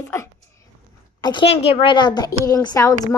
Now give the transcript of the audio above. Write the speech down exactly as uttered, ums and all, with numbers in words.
I can't get rid of the eating sounds.